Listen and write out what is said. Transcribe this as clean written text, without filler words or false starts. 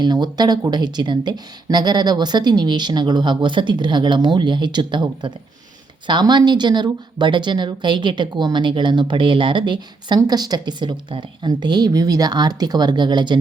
ಒತ್ತಡ ಕೂಡ ಹೆಚ್ಚಿದಂತೆ ನಗರದ ವಸತಿ ನಿವೇಶನಗಳು ಹಾಗೂ ವಸತಿ ಗೃಹಗಳ ಮೌಲ್ಯ ಹೆಚ್ಚುತ್ತಾ ಹೋಗ್ತದೆ. ಸಾಮಾನ್ಯ ಜನರು, ಬಡ ಜನರು ಕೈಗೆಟಕುವ ಮನೆಗಳನ್ನು ಪಡೆಯಲಾರದೆ ಸಂಕಷ್ಟಕ್ಕೆ ಸಿಲುಕ್ತಾರೆ. ಅಂತೆಯೇ ವಿವಿಧ ಆರ್ಥಿಕ ವರ್ಗಗಳ ಜನರಿಗೆ.